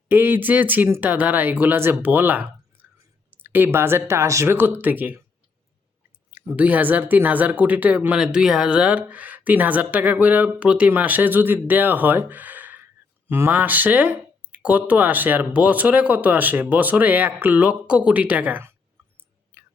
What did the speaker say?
এই যে চিন্তাধারা, এগুলা যে বলা, এই বাজেটটা আসবে কোত্থেকে? 2000 3000 কোটি, মানে 2000 3000 টাকা করে প্রতি মাসে যদি দেওয়া হয়, মাসে কত আসে আর বছরে কত আসে? বছরে 1 লক্ষ কোটি টাকা।